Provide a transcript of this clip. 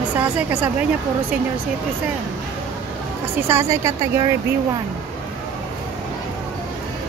Sasay, kasabay niya, puro senior citizen. Kasi Sasay category B1.